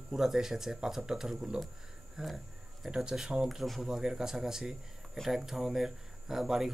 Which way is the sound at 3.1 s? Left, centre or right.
Centre.